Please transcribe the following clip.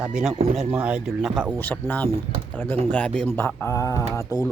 Sabi ng owner mga idol, nakausap namin, talagang grabe ang baha, tulo.